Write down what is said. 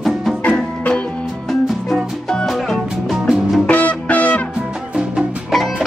(no speech)